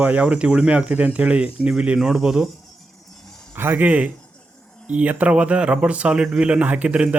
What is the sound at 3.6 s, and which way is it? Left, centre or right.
A man's voice, right.